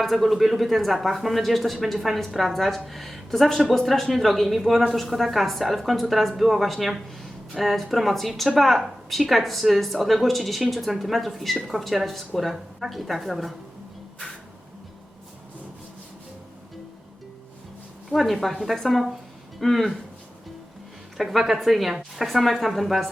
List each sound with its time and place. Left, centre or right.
0.0 s a woman's voice: centre
18.1 s a woman's voice: centre
21.2 s a woman's voice: centre